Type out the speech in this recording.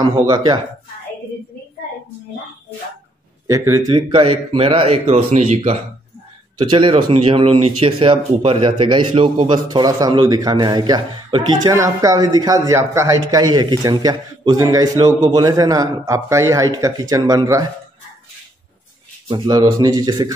होगा क्या? हाँ, एक ऋत्विक का, एक मेरा, एक आपका। एक ऋत्विक का, एक मेरा, एक रोशनी जी का। तो चलिए रोशनी जी, हम लोग नीचे से अब ऊपर जाते हैं। गाइस लोगों को बस थोड़ा सा हम लोग दिखाने आए क्या। और किचन आपका अभी दिखा दीजिए, आपका हाइट का ही है किचन क्या? उस दिन गाइस लोगों को बोले थे ना, आपका ही हाइट का किचन बन रहा है, मतलब रोशनी जी जैसे।